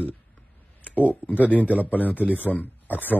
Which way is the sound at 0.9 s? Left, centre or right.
Left.